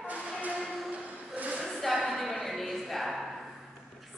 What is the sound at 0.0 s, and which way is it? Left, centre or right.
Music, right.